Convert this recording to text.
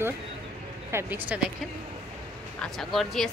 ফ্যাব্রিক্সটা দেখেন। আচ্ছা, গর্জিয়াস।